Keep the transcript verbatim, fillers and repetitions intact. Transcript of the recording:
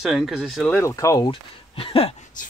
Soon, because it's a little cold. It's